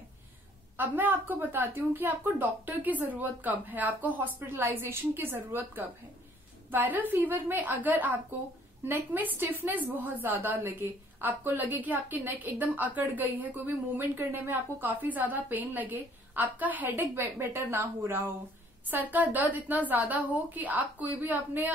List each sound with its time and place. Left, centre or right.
0.7 s a woman's voice: right